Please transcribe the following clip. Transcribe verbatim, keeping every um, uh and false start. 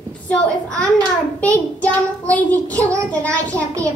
So if I'm not a big, dumb, lazy killer, then I can't be a